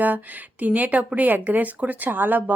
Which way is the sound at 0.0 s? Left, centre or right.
Right.